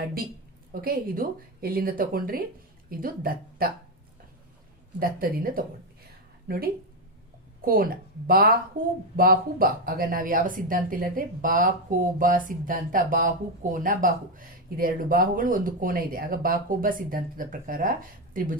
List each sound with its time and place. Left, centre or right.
0.7 s speech: right
4.9 s speech: right